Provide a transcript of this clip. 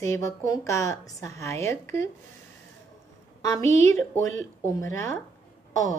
सेवकों का सहायक, अमीर उल उमरा और।